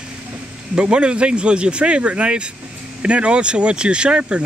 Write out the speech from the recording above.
But one of the things was your favorite knife, and then also what's your sharper